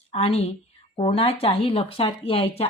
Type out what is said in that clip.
आणि कोणाच्याही लक्षात यायच्या.